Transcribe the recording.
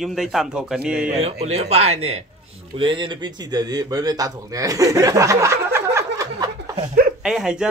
ꯌꯨꯝꯗꯩ ꯇꯥꯟꯊꯣꯛꯀꯅꯤ꯫ ꯎꯂꯦꯟ ꯄꯥ ꯍꯥꯏꯅꯦ꯫ ꯎꯂꯦꯟꯁꯦ ꯅꯨꯄꯤ ꯊꯤꯗ꯭ꯔꯗꯤ ꯃꯌꯨꯝꯗꯩ ꯇꯥꯟꯊꯣꯛꯅꯤ ꯍꯥꯏ꯫ ꯑꯩ ꯍꯥꯏꯖ꯫